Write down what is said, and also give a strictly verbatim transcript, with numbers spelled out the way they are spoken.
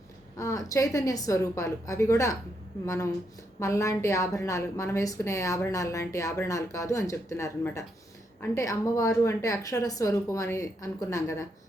చైతన్య స్వరూపాలు. అవి కూడా మనం మనలాంటి ఆభరణాలు, మనం వేసుకునే ఆభరణాలు లాంటి ఆభరణాలు కాదు అని చెప్తున్నారనమాట. అంటే అమ్మవారు అంటే అక్షర స్వరూపం అని అనుకున్నాం కదా.